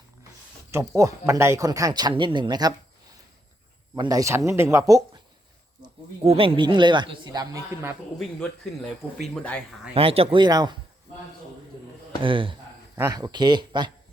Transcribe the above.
จบโอ้บันไดค่อนข้างชันนิดหนึ่งนะครับ บันไดชันนิดหนึ่งว่ะปุ๊ กูแม่งบิงเลยว่ะ ตัวสีดำนี้ขึ้นมาปุ๊บกูวิ่งรวดขึ้นเลยปูปีนบนไดหาย ไงเจ้ากุ้ยเรา เออ อ่ะ โอเค ไป